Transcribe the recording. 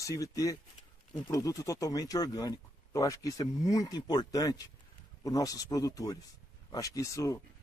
Possível ter um produto totalmente orgânico. Então, acho que isso é muito importante para os nossos produtores. Acho que isso.